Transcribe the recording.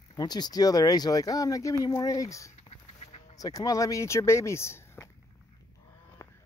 Once you steal their eggs, they're like, oh, I'm not giving you more eggs. It's like, come on, let me eat your babies.